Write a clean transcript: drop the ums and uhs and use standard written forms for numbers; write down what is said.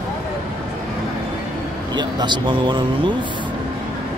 Yeah, that's the one we want to remove.